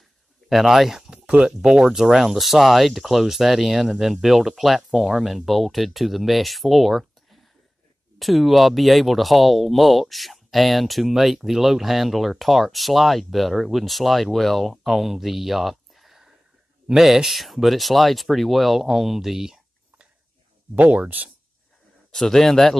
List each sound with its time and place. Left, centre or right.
0.5 s speech: centre
1.2 s a sound: right
1.6 s speech: centre
20.7 s speech: right
22.1 s speech: centre